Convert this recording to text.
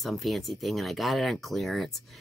Some fancy thing, and I got it on clearance.